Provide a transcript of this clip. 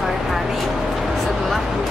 Sore hari setelah.